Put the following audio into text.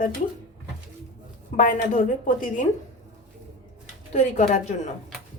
বায়না ধরবে প্রতিদিন তৈরি করার জন্য।